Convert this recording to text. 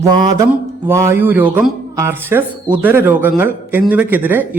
വാതം, വായുരോഗം, അർശസ്, ഉദരരോഗങ്ങൾ എന്നിവയ്ക്കെതിരെ.